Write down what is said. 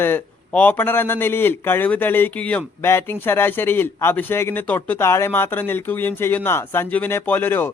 opener എന്ന നിലയിൽ കഴിവ് തെളിയിക്കുകയും ബാറ്റിംഗ് ശരാശരിയിൽ അഭിഷേകിന് തൊട്ടു താഴെ മാത്രം നിൽക്കുകയും ചെയ്യുന്ന സഞ്ജുവിനെ പോലൊരു